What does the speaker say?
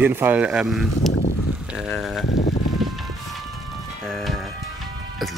Jeden Fall.